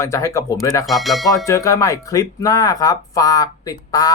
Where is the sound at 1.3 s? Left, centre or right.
Centre.